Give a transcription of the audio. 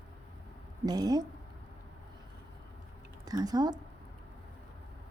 넷, 다섯,